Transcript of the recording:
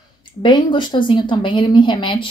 Bem gostosinho também, ele me remete